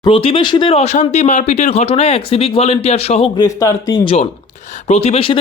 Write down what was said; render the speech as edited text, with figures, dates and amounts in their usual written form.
প্রতিবেশীদের অশান্তি মারপিটের ঘটনায় এক সিভিক ভলেন্টিয়ার সহ গ্রেফতার তিনজন। প্রতিবেশীদের।